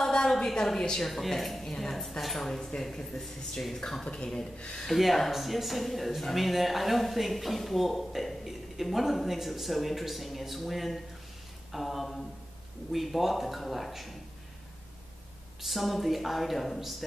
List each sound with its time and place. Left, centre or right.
0.0 s a sound: centre
0.7 s speech: centre
4.0 s a man's voice: left; by 14.1 s centre
15.6 s speech: centre